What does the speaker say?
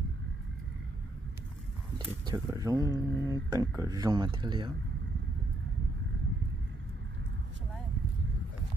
Thì chờ cái rong tận cái rong mà theo liễu.